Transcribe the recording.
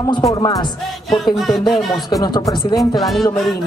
Vamos por más, porque entendemos que nuestro presidente Danilo Medina.